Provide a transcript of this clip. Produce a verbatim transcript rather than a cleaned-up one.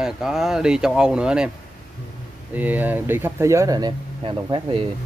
Có đi châu Âu nữa anh em, đi, đi khắp thế giới rồi anh em. Hàng Toàn Phát thì.